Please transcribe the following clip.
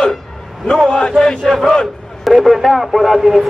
Nu acel șevron! Trebuie neapărat inițiat.